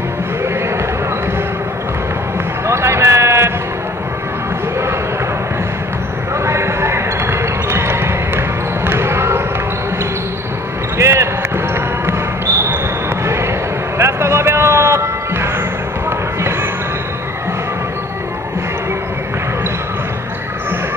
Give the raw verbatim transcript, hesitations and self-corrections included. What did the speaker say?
ノータイム。きゅう。ラストごびょう。